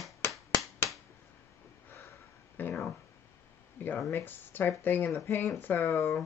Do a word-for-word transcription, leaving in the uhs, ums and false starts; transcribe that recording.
You know, you got a mix type thing in the paint, so.